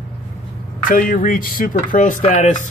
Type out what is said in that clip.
Until you reach super pro status.